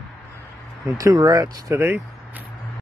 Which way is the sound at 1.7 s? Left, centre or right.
Right.